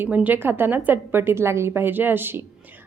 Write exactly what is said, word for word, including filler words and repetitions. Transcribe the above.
म्हणजे खाताना चटपटीत लागली पाहिजे अशी.